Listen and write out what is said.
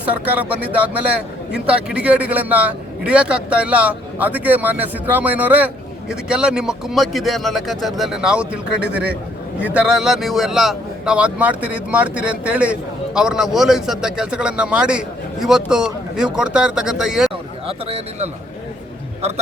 ಸರ್ಕಾರ ಬಂದಿದ್ದಾದ್ಮೇಲೆ ಇಂಥ ಕಿಡಿಗೇಡಿಗಳನ್ನು ಹಿಡಿಯೋಕ್ಕಾಗ್ತಾ ಇಲ್ಲ. ಅದಕ್ಕೆ ಮಾನ್ಯ ಸಿದ್ದರಾಮಯ್ಯನವರೇ, ಇದಕ್ಕೆಲ್ಲ ನಿಮ್ಮ ಕುಮ್ಮಕ್ಕಿದೆ ಅನ್ನೋ ಲೆಕ್ಕಾಚಾರದಲ್ಲಿ ನಾವು ತಿಳ್ಕೊಂಡಿದ್ದೀರಿ. ಈ ಥರ ಎಲ್ಲ ನೀವು ಎಲ್ಲ ನಾವು ಅದು ಮಾಡ್ತೀರಿ, ಇದು ಮಾಡ್ತೀರಿ ಅಂತೇಳಿ ಅವ್ರನ್ನ ಓಲೈಸಂಥ ಕೆಲಸಗಳನ್ನು ಮಾಡಿ ಇವತ್ತು ನೀವು ಕೊಡ್ತಾ ಇರ್ತಕ್ಕಂಥ ಏನು ಅವ್ರಿಗೆ ಆ ಥರ ಏನಿಲ್ಲಲ್ಲ, ಅರ್ಥ.